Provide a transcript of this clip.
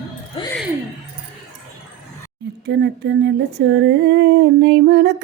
நெத்த நெத்த நெல்லுச்சோறு நெய் மணக்க.